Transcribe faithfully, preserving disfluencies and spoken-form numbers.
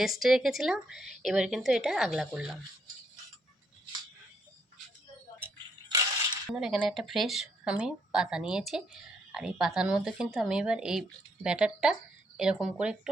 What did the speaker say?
রেস্টে রেখেছিলাম, এবার কিন্তু এটা আগলা করলাম। এখানে একটা ফ্রেশ আমি পাতা নিয়েছি, আর এই পাতার মধ্যে কিন্তু আমি এবার এই ব্যাটারটা এরকম করে একটু।